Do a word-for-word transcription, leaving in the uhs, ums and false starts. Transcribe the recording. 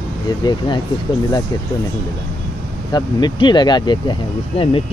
ये देखना है किसको मिला, किसको नहीं मिला। सब मिट्टी लगा देते हैं उसमें मिट्टी।